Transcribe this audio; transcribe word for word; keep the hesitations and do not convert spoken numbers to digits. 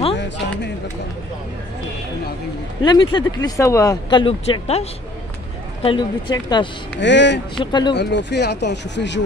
ها؟ ساهمين. لا مثل داك اللي سواه، قال له بتعطش، قال له بتعطش. إيه. شو قال له؟ قال له في عطش وفي جوع.